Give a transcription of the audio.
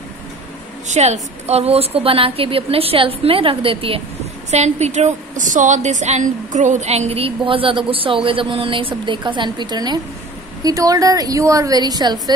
shelf, और वो उसको बना के भी अपने शेल्फ में रख देती है। Saint Peter saw this and grew angry. बहुत ज्यादा गुस्सा हो गया जब उन्होंने ये सब देखा सेंट पीटर ने। He told her, you are very selfish.